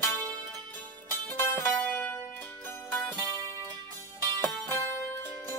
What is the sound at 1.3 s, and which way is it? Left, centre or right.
Music, left.